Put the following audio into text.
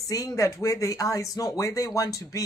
Seeing that where they are is not where they want to be.